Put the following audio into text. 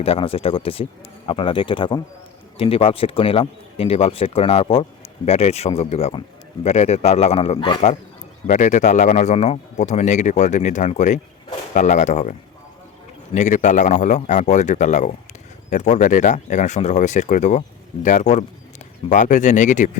দেখানোর চেষ্টা করতেছি, আপনারা দেখতে থাকুন। তিনটি বাল্ব সেট করে নিলাম। তিনটি বাল্ব সেট করে নেওয়ার পর ব্যাটারির সংযোগ দেবো। এখন ব্যাটারিতে তার লাগানো দরকার। ব্যাটারিতে তার লাগানোর জন্য প্রথমে নেগেটিভ পজিটিভ নির্ধারণ করেই তার লাগাতে হবে। নেগেটিভ তার লাগানো হলো, এখন পজিটিভ তার লাগাবো। এরপর ব্যাটারিটা এখানে সুন্দরভাবে সেট করে দেবো। দেওয়ার পর বাল্বের যে নেগেটিভ